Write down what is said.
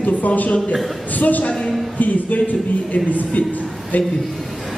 To function there. Socially, he is going to be a misfit. Thank you.